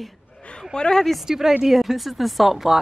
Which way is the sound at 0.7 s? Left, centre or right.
Left.